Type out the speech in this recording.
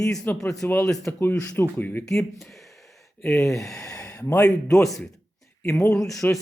Дійсно працювали з такою штукою, які мають досвід і можуть щось.